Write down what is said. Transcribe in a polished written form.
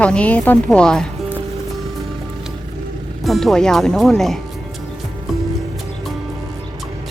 วนี้ต้นถั่ว ต้นถั่วยาวไปโน่นเลย